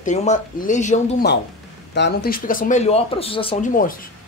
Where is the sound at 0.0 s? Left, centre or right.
Left.